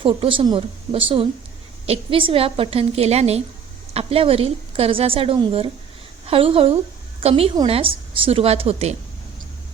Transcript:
फोटोसमोर बसून 21 वेळा पठण केल्याने आपल्यावरील कर्जाचा डोंगर हळूहळू कमी होण्यास सुरुवात होते.